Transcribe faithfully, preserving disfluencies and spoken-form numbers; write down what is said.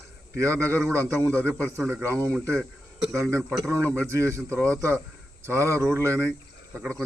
TR Nagar కూడా అంతకుముందు అదే పరిస్థితి ఉండే గ్రామం ఉంటే దాన్ని నేను పట్టణంలో మెర్జీ చేసిన తర్వాత చాలా రోడ్లు అయినాయి అక్కడ.